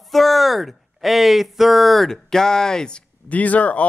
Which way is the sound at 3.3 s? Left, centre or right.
Left.